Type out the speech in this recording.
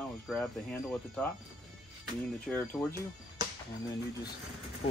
Is grab the handle at the top, lean the chair towards you, and then you just pull.